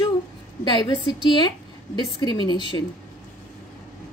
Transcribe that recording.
Diversity and discrimination.